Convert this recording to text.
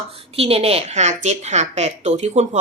ที่แน่ๆ 57 58 ตัวที่คุณพ่อ